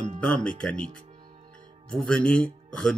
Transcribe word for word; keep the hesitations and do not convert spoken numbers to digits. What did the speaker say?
Bain mécanique. Vous venez.